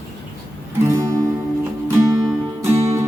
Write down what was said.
(no speech)